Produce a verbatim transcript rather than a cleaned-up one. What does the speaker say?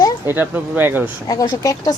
এটা আপনার পড়বে এগারোশো। এগারোশো। ক্যাকটাস।